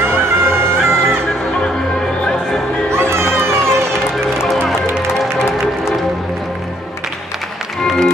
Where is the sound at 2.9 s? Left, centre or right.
Right.